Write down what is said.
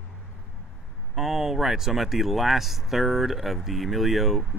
All right, so I'm at the last third of the Mileo